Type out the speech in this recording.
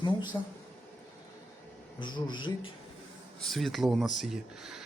Жужжить. Світло у нас є.